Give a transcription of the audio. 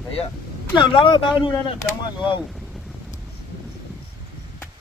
Aya. Na mlawa banu nana tamwa wao.